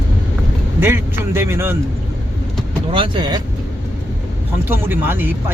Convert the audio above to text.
내일쯤 되면은 노란색 황토물이 많이.